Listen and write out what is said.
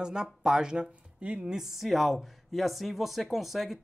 Na página inicial. E assim você consegue.